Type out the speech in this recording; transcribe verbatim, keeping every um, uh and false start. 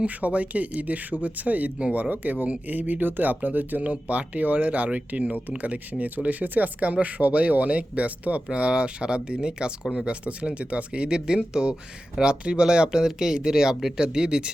সবাইকে ঈদের শুভেচ্ছা, ঈদ মোবারক। এবং এই ভিডিওতে আপনাদের জন্য পার্টি ওয়ারের আরও একটি নতুন কালেকশন নিয়ে চলে এসেছি। আজকে আমরা সবাই অনেক ব্যস্ত, আপনারা সারাদিনই কাজকর্মে ব্যস্ত ছিলেন, যেহেতু আজকে ঈদের দিন, তো রাত্রিবেলায় আপনাদেরকে ঈদের এই আপডেটটা দিয়ে দিচ্ছি।